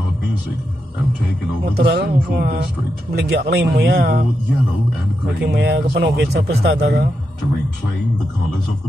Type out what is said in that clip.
Music have taken over the Motor lang, Central District. Baligya ka lang mo ya. Yellow and green Lagi mo ya kapanugid sa pastada to. To reclaim the colors of the